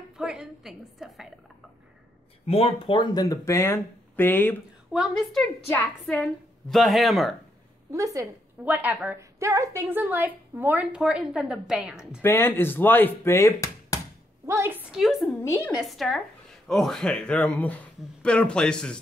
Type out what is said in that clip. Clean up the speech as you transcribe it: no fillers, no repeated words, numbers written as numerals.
Important things to fight about. More important than the band, babe? Well, Mr. Jackson. The hammer. Listen, whatever. There are things in life more important than the band. Band is life, babe. Well, excuse me, mister. Okay, there are better places.